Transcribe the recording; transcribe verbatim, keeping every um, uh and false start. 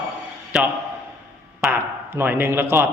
เจาะ ปากหน่อยนึงแล้วก็